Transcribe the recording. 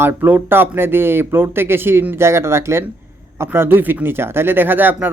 আর প্লটটা আপনি দিয়ে প্লট থেকে সিঁড়ির জায়গাটা রাখলেন আপনার 2 ফিট নিচা, তাহলে দেখা যায় আপনার।